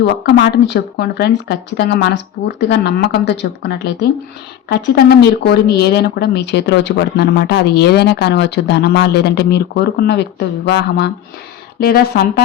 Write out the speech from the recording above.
ఒక్క మాటని చెప్పుకోండి ఫ్రెండ్స్. ఖచ్చితంగా మనస్ఫూర్తిగా నమ్మకంతో చెప్పుకున్నట్లయితే ఖచ్చితంగా మీరు కోరింది ఏదైనా కూడా మీ చేతిలో వచ్చి పడుతుంది అనమాట. అది ఏదైనా కానివచ్చు, ధనమా, లేదంటే మీరు కోరుకున్న వ్యక్తితో వివాహమా, లేదా సంతానం.